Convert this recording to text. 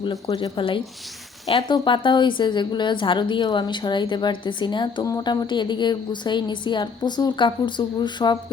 করে ফেলাই। এত পাতা হয়েছে যেগুলো ঝাড়ু দিয়েও আমি সরাইতে পারতেছি না। তো মোটামুটি এদিকে গুছাই নিছি। আর প্রচুর কাপড় চোপড় সব।